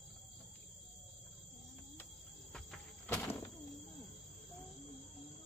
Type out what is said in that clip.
(no speech)